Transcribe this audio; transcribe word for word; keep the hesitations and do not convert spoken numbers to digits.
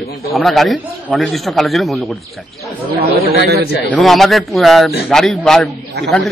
আমরা গাড়ি অনির্দিষ্টকালের জন্য বন্ধ করে দিতে চাই এবং আমাদের গাড়ি এখান থেকে।